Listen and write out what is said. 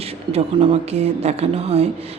যখন আমাকে দেখানো হয়।